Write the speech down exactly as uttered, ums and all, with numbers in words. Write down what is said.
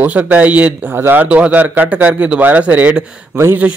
हो सकता है ये हज़ार दो हज़ार कट करके दोबारा से रेट वहीं से।